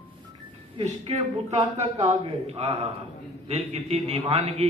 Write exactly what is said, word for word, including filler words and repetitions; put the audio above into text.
इसके बुता तक आ गए। हाँ हाँ, दिल की थी दीवानगी।